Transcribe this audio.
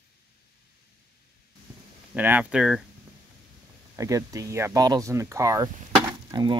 Then after I get the bottles in the car, I'm going